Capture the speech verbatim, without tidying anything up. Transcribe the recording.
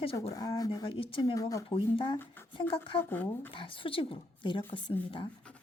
전체적으로 아, 내가 이쯤에 뭐가 보인다 생각하고 다 수직으로 내려껐습니다.